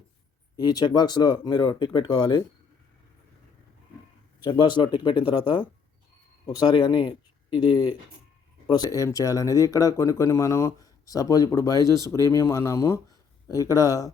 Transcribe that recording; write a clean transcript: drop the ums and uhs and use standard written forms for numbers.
ఈ చెక్ బాక్స్లో మీరు టిక్ పెట్టుకోవాలి. చెక్ బాక్స్లో టిక్ పెట్టిన తర్వాత ఒకసారి అని ఇది ప్రాసెస్ ఏం చేయాలనేది ఇక్కడ కొన్ని కొన్ని మనం సపోజ్ ఇప్పుడు బైజూస్ ప్రీమియం అన్నాము. ఇక్కడ.